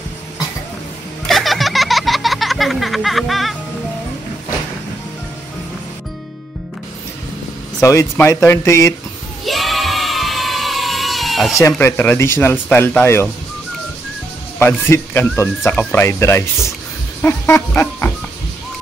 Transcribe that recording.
So it's my turn to eat. At syempre, traditional style tayo. Pansit canton saka fried rice.